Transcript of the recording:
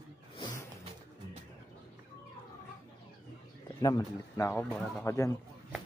Na, malilit na ako. Bahala ka dyan.